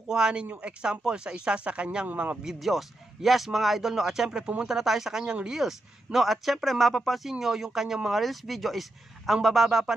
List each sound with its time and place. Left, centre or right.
0.1 s speech: centre
2.0 s a man's voice: right
2.4 s speech: centre
6.1 s speech: centre
7.2 s speech: centre